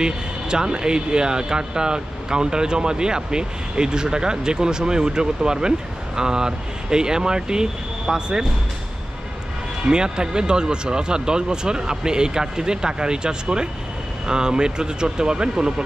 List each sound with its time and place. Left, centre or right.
0.0 s speech: centre
9.8 s speech: centre